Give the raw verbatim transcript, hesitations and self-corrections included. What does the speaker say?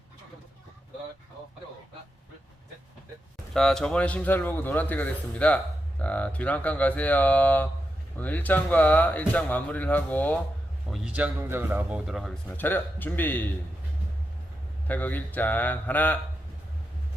자, 저번에 심사를 보고 노란띠가 됐습니다. 자, 뒤로 한 칸 가세요. 오늘 일 장과 일 장 마무리를 하고 이 장 동작을 나와보도록 하겠습니다. 차렷 준비. 태극 일 장 하나.